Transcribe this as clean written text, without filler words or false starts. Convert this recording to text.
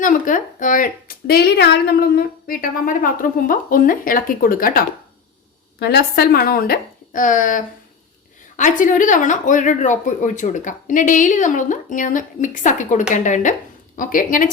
നമുക്ക് ഡെയിലി രാവിലെ നമ്മളൊന്ന് വീട്ടമ്മമാർ ബാത്റൂം പോകുമ്പോൾ ഒന്ന് ഇളക്കി കൊടുക്കുക കേട്ടോ. നല്ല അസൽ മണമുണ്ട്. ആഴ്ചയിൽ ഒരു തവണ ഓരോ ഡ്രോപ്പ് ഒഴിച്ചു കൊടുക്കാം. പിന്നെ ഡെയിലി നമ്മളൊന്ന് ഇങ്ങനെ ഒന്ന് മിക്സ് ആക്കി കൊടുക്കേണ്ടതുണ്ട്. ഓക്കെ, ഇങ്ങനെ.